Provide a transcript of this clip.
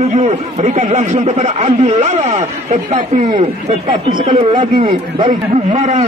Berikan langsung kepada Andi Lala, tetapi sekali lagi dari Gumara.